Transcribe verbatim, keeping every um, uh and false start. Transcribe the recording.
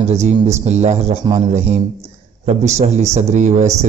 रजीम बिस्मिल्लाहिर्रहमानिर्रहीम। रब्बि इश्रह ली सदरी व यस्सिर।